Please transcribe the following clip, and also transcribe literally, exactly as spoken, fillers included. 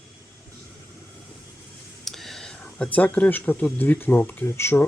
А ця кришка, тут дві кнопки. Якщо